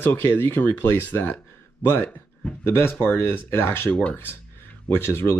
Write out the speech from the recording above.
It's okay, you can replace that. But the best part is it actually works, which is really